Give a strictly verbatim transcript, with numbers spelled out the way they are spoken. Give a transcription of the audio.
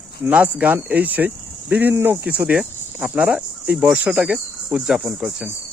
নাচ গান এই সেই বিভিন্ন কিছু দিয়ে আপনারা এই বর্ষটাকে উদযাপন করছেন।